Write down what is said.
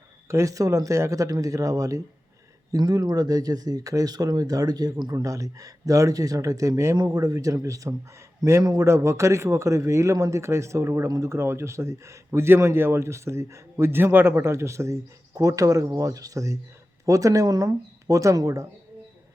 క్రైస్తవులంతా ఏకతాటి మీదకి రావాలి. హిందువులు కూడా దయచేసి క్రైస్తవుల మీద దాడి చేయకుండా ఉండాలి. దాడి చేసినట్లయితే మేము కూడా విజృంభిస్తాం. మేము కూడా ఒకరికి ఒకరు వేల మంది క్రైస్తవులు కూడా ముందుకు రావాల్సి వస్తుంది, ఉద్యమం చేయవలసి వస్తుంది, ఉద్యమ బాట పట్టాల్సి వస్తుంది, కోర్టుల వరకు పోవాల్సి వస్తుంది. పోతూనే ఉన్నాం, పోతాం కూడా.